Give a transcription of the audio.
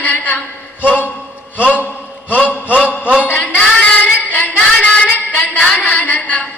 హో హో హో హో హో. తందానాన తందానాన తందానాన.